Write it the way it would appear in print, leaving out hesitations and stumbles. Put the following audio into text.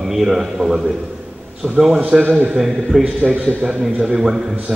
Мира молодым. So if no one says anything, the priest takes it, that means everyone consents.